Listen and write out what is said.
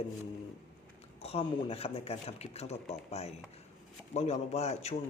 ข้อมูลนะครับในการทำคลิปครั้งต่อๆไป ต้องยอมรับว่าช่วง